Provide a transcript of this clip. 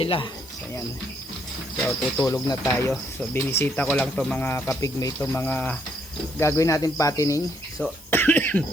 Nila. So, ayan. So tutulog na tayo. So binisita ko lang to mga kapigmate, to mga gagawin natin patining. So.